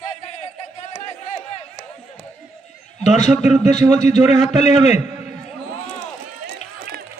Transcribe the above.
দর্শকদের উদ্দেশ্যে বলছি, জোরে হাততালি হবে।